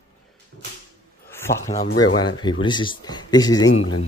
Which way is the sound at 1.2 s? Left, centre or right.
Centre.